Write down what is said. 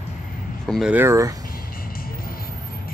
From that era.